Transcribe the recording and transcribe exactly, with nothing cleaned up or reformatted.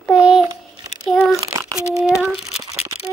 B, J, J.